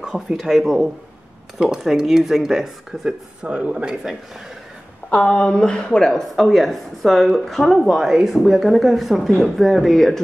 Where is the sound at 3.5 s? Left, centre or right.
Right.